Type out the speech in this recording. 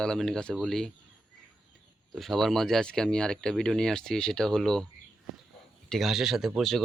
আলামিনের কাছে বলি। তো সবার মাঝে আজকে আমি আরেকটা ভিডিও নিয়ে আসছি, সেটা হলো একটি ঘাসের সাথে পরিচয়।